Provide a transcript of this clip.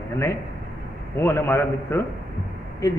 અને હું અને મારા મિત્ર એ.